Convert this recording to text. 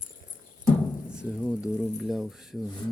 Цього доробляв все.